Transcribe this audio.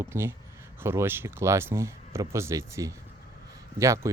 Хороші, класні пропозиції. Дякую.